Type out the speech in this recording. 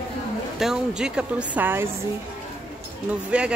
Então, dica plus size no VH.